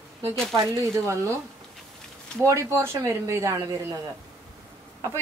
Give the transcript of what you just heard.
നോക്കിയാൽ പല്ലു ഇത് വന്നു. ബോഡി പോർഷൻ വരുമ്പോൾ ഇതാണ് വരുന്നത്. അപ്പൊ